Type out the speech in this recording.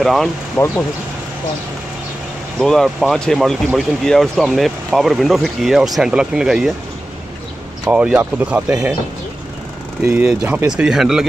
Iran model 2005-6 model की modification की है और इसको हमने power window fit की है और सेंटर लॉकिंग लगाई है। और ये आपको दिखाते हैं कि ये जहाँ पे इसका ये हैंडल लगे।